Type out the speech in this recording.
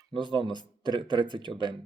Ну, знову у нас 31.